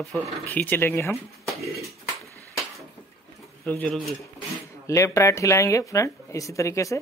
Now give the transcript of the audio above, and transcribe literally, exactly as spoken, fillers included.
खींच लेंगे हम, रुक जाओ रुक जाओ, लेफ्ट राइट हिलाएंगे फ्रेंड इसी तरीके से।